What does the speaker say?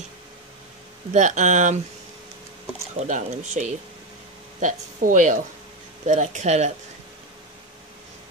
The, hold on, let me show you. That foil that I cut up.